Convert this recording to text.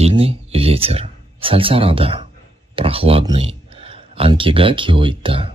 Сильный ветер. 쌀쌀하다. Прохладный. 안개가 끼어있다.